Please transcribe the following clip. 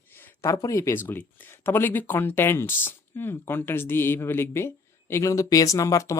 তারপরে এই পেজগুলি, তারপর লিখবে কন্টেন্টস। কন্টেন্টস দিয়ে এইভাবে লিখবে। এগুলো কিন্তু পেজ নাম্বার তোমার।